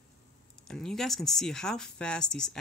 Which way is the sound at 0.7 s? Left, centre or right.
Centre.